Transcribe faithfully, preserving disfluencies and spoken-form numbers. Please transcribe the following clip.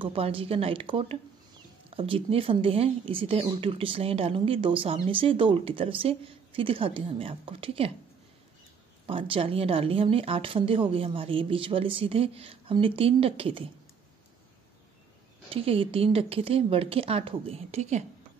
गोपाल जी का night coat. अब जितने फंदे हैं इसी तरह उल्टी उल्टी सिलाइयाँ डालूंगी, दो सामने से दो उल्टी तरफ से, फिर दिखाती हूँ मैं आपको, ठीक है। पांच जालियाँ डाल ली हमने, आठ फंदे हो गए हमारे। ये बीच वाले सीधे हमने तीन रखे थे, ठीक है, ये तीन रखे थे, बढ़ के आठ हो गए हैं, ठीक है।